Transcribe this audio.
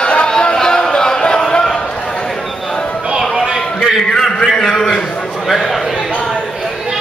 Down, down, down, down, down, down. Come on, Ronnie. Okay, you cannot drink now. It's bad.